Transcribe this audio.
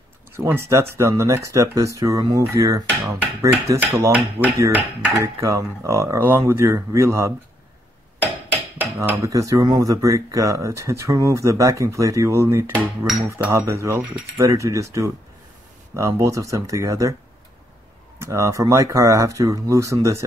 So once that's done, the next step is to remove your brake disc along with your brake, along with your wheel hub. Because to remove the brake, to remove the backing plate, you will need to remove the hub as well. It's better to just do both of them together. For my car, I have to loosen this.